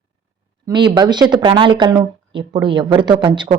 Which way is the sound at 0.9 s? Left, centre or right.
Centre.